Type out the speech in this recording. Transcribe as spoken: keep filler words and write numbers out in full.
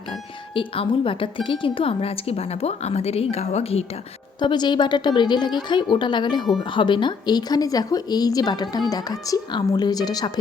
এই আমুল বাটার থেকেই কিন্তু আমরা আজকে বানাবো আমাদের এই গাওয়া ঘিটা। তবে যেই বাটারটা ব্রেডে লাগিয়ে খাই ওটা লাগালে হবে না। এইখানে দেখো, এই যে বাটারটা আমি দেখাচ্ছি আমুলের, যেটা সাফেদ।